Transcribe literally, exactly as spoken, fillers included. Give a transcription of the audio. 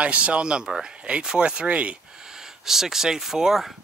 My cell number, eight four three, six eight four,